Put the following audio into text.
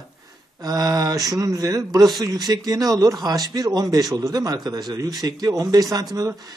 Şunun üzerine burası yüksekliği ne olur? H1 15 olur değil mi arkadaşlar? Yüksekliği 15 santim olur.